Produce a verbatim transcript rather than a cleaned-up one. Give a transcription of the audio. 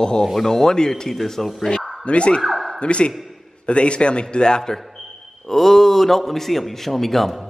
Oh, no wonder your teeth are so pretty. Let me see. Let me see. Let the Ace family do the after. Oh, no, let me see them. You're showing me gum.